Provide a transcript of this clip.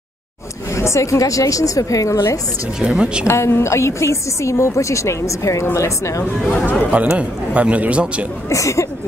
So congratulations for appearing on the list. Thank you very much. Are you pleased to see more British names appearing on the list now? I don't know. I haven't heard the results yet.